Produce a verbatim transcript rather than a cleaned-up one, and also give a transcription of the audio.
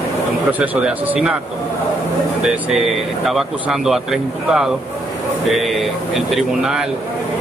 Un proceso de asesinato donde se estaba acusando a tres imputados. Eh, el tribunal